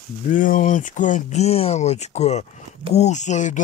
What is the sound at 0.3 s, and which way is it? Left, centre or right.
Speech, left.